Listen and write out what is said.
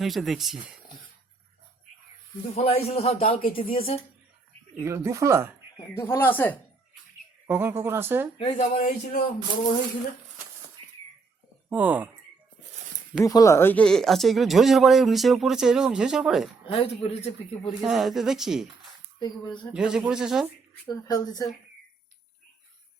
এইটা দেখছি। দুফলা এই ছিল, সব ডাল কেটে দিয়েছে। এগুলো দুফলা? দুফলা আছে। কখন কখন আসে? এই যে আবার এই ছিল, বড় বড় হয়েছিল। ও, দুফলা ওই যে আচ্ছা, এগুলো ঝরে ঝরে পড়ে, নিচে পড়েছে, এরকম ঝরে ঝরে পড়ে। হ্যাঁ, এই তো পড়েছে, পিকে পড়ে গেছে। হ্যাঁ, এই তো দেখছি। পিকে পড়েছে। ঝরে ঝরে পড়েছে সব। ফেল দিচ্ছে।